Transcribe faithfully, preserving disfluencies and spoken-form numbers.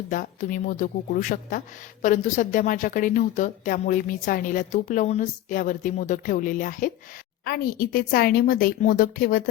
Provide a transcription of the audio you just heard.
सुद्धा तुम्ही मोदक उकडू शकता, परंतु सध्या माझ्याकडे नव्हतं, त्यामुळे मी चाळणीला तूप लावूनच यावरती मोदक ठेवलेले आहेत. आणि इथे चाळणीमध्ये मोदक ठेवत.